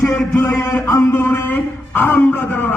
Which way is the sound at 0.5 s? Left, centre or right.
Left.